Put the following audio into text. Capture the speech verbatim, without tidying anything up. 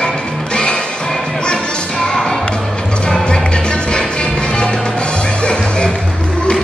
When you stop, stop.